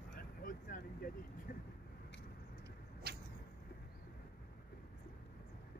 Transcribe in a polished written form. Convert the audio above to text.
عدنا من جديد.